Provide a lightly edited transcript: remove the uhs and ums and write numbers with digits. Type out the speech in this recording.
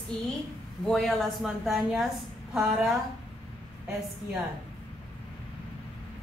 Y voy a las montañas para esquiar.